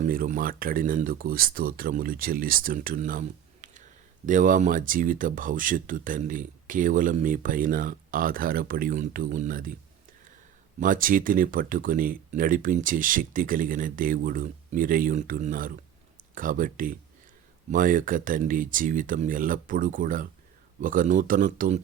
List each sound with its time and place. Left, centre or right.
0.0 s speech: right
10.8 s speech: right